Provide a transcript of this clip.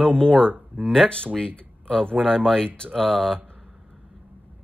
Know more next week of when I might.